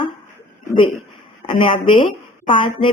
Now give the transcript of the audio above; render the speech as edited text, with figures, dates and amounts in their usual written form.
2 અને આ 2, 5 ને.